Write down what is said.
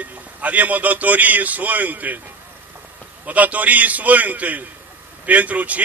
Avem o datorie sfântă, o datorie sfântă pentru cei.